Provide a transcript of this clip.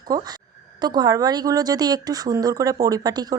তো ঘরবাড়িগুলো যদি একটু সুন্দর করে পরিপাটি করে।